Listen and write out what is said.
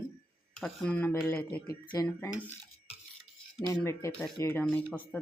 పక్కనున్న బెల్ అయితే క్లిక్ చేయండి ఫ్రెండ్స్. నేను పెట్టే ప్రతి వీడియో మీకు వస్తుంది.